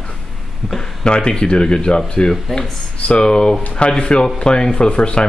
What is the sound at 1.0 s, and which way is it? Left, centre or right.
Speech, left.